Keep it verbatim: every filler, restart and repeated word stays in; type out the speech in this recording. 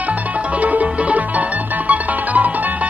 (no speech)